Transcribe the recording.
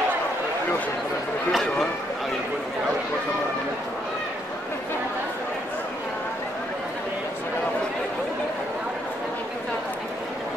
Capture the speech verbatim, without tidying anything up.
Precioso, pero precioso, ¿eh? Ay, bueno, qué cosa más bonita.